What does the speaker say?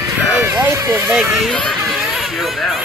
They racing, Biggie. Infield now.